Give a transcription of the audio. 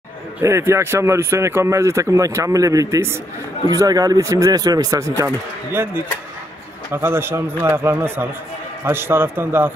Evet, iyi akşamlar. Hüseyin Ekon Merzi takımdan Kamil'le birlikteyiz. Bu güzel galibiyet için bize ne söylemek istersin Kamil? Yendik. Arkadaşlarımızın ayaklarına sağlık. Karşı taraftan da.